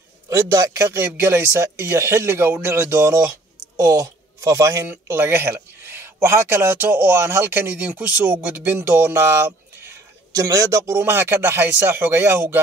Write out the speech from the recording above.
Cidda ka qaybgalaysa iyo xilliga uu dhici doono oo faahfaahin laga helay. Waxaa kaleeto oo aan halkan idinku soo gudbin doonaa Jamciyadda Quruumaha ka Dhaxaysa xogayaha.